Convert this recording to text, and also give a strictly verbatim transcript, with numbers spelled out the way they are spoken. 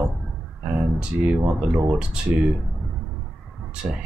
And you want the Lord to, to